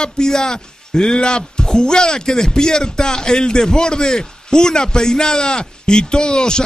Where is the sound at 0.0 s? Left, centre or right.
Left.